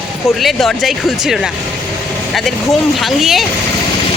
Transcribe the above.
হোটেলের দরজাই খুলছিল না, তাদের ঘুম ভাঙিয়ে।